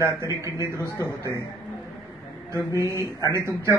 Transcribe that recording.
तरी किडनी दुरुस्त होते. तुम्ही आणि तुमच्या.